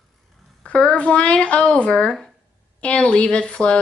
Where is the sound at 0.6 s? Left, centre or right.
Left.